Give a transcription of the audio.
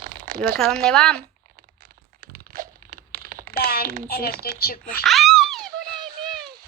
Hadi bakalım, devam. Ben en üstte çıkmış. Ay, bu neymiş?